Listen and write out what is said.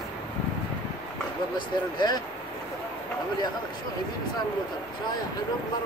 والله steering هي قبل ياخذك شو يمين يسار الموتر. شايح.